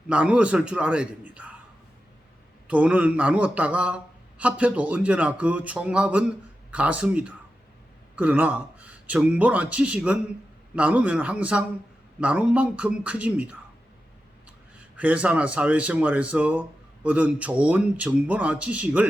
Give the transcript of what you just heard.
나누어 쓸 줄 알아야 됩니다. 돈을 나누었다가 합해도 언제나 그 총합은 같습니다. 그러나 정보나 지식은 나누면 항상 나눈 만큼 커집니다. 회사나 사회생활에서 얻은 좋은 정보나 지식을